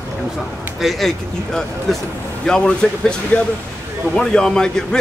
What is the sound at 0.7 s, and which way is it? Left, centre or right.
A man's voice, centre.